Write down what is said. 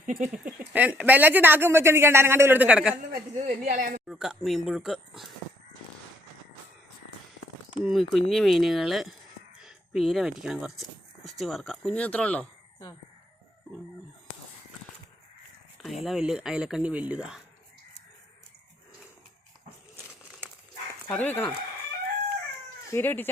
ബെല്ലച്ചി നാക്കും വെച്ചോണ്ടിരിക്കണ്ട, കണ്ടു എടുത്ത് കിടക്ക. പുഴുക്ക, മീൻ പുഴുക്ക്, കുഞ്ഞു മീനുകൾ. പീര പറ്റിക്കണം കുറച്ച് കുറച്ച് വറുക്കാം. കുഞ്ഞു ഇത്ര ഉള്ളോ? അയല വലിയ, അയലക്കണ്ണി വലുതാ. കറി വെക്കണം. പീര പറ്റിച്ച.